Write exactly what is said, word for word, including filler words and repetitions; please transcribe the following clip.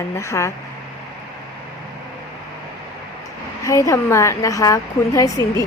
นะคะ ให้ธรรมะนะคะ คุณให้สิ่ง